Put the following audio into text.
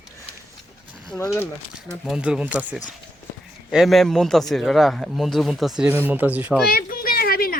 মঞ্জুর Muntasir, M M Muntasir, বেটা মঞ্জুর Muntasir, M M Muntasir সব। এরকম করে খাবি না।